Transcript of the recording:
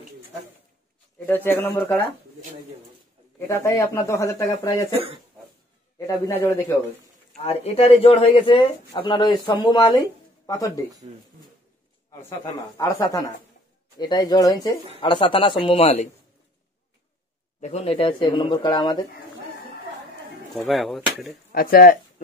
এটা হচ্ছে 1 নম্বর কাড়া। এটা তাই আপনার 10,000 টাকা প্রাইস আছে। এটা বিনা জোড়ে দেখে হবে। আর এটারই জোড় হয়ে গেছে আপনার ওই শম্ভু মাহালি পাথরডি, আড়সা থানা। এটাই জোড় হয়েছে আড়সা থানা শম্ভু মাহালি। দেখুন, এটা হচ্ছে 1 নম্বর কাড়া আমাদের। কবে হবে? আচ্ছা।